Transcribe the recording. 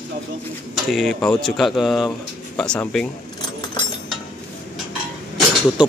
Dibaut juga ke bak samping. Tutup.